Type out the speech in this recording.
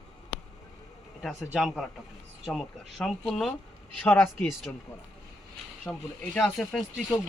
এটা আছে জাম কালারটা ফ্রেন্ডস, চমৎকার, সম্পূর্ণ সরাসকি স্টোন করা সম্পূর্ণ। এটা আছে ফ্রেন্ডস পিকক।